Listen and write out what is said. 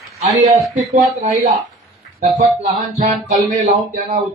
आणि अस्तित्वात राहिला तर फक्त लहान छान कलमे लावून त्यांना.